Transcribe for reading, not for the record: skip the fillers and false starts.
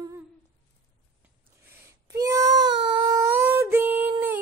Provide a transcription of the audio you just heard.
प्यार।